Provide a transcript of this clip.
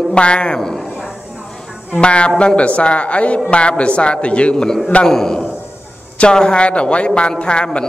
បាប បាបហ្នឹងដោយសារអី? បាបដោយសារតែយើងមិនដឹង។ ចុះហេតុអ្វីបានថាមិន